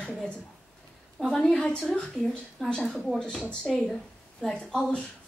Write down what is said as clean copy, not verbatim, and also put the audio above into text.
Wetten. Maar wanneer hij terugkeert naar zijn geboortestad Steden, blijkt alles